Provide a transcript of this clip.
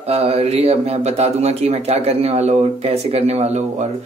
मैं बता दूंगा कि मैं क्या करने वाला हूँ और कैसे करने वाला हूँ और।